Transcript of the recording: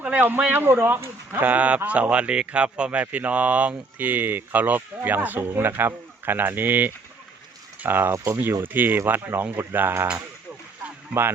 ก็แล้วแม่มโลดอก ครับ สวัสดีครับพ่อแม่พี่น้องที่เคารพอย่างสูงนะครับ ขณะนี้ ผมอยู่ที่วัดหนองบุตรดา บ้าน